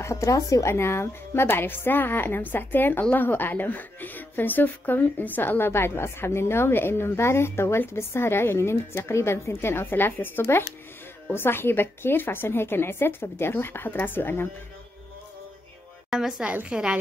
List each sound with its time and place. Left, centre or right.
0.0 s a woman's voice: left
16.1 s a woman's voice: centre